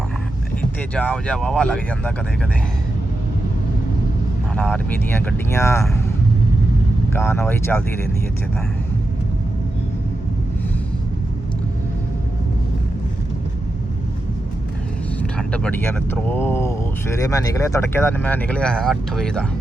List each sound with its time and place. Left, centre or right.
0.9 s speech: centre
4.5 s speech: centre
7.1 s speech: centre
15.2 s speech: centre